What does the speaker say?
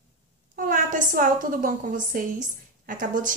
Olá pessoal, tudo bom com vocês? Acabou de